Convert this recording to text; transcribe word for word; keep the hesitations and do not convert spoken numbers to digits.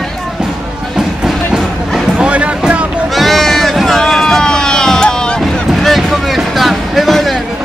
Noi abbiamo... Eh, no! E come sta? E va bene.